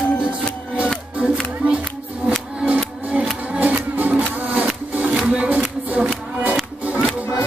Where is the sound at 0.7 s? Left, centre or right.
Right.